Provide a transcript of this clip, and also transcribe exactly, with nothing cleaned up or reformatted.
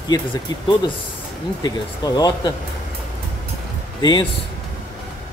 Etiquetas aqui todas íntegras, Toyota, Denso.